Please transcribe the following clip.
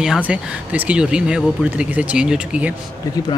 यहाँ से तो इसकी जो रिम है वो पूरी तरीके से चेंज हो चुकी है, जो कि।